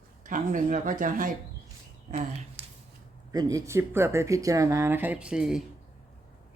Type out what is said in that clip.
ครั้งหนึ่งเราก็จะให้ เป็นอีกคลิปเพื่อไปพิจารณานะคะ FC.